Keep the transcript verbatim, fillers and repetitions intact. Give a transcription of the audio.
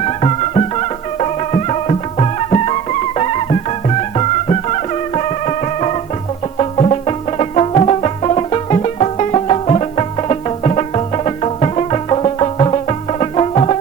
(no speech)